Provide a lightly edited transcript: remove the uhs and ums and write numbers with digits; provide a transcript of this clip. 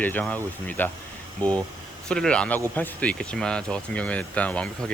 예정하고 있습니다. 뭐 수리를 안 하고 팔 수도 있겠지만 저 같은 경우에는 일단 완벽하게.